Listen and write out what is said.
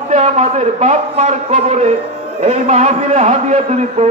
আমাদের বাপ মার কবরে এই মাহফিলে হাদিয়া তুমি।